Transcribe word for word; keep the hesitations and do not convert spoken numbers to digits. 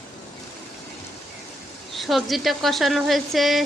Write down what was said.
সবজিটা কষানো হয়েছে।